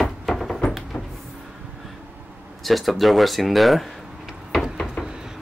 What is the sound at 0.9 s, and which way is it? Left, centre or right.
Cupboard open or close, left.